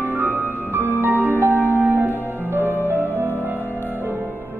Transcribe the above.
(no speech)